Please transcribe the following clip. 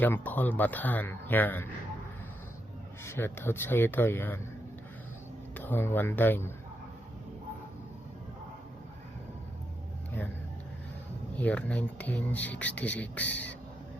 John Paul Batan. Yan. Shout out sa ito. Yan. Itong one dime. Yan. Year 1966.